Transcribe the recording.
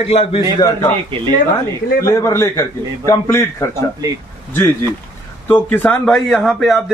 1,20,000 का लेबर लेकर के कंप्लीट खर्चा। कंप्लीट। जी जी। तो किसान भाई यहाँ पे आप।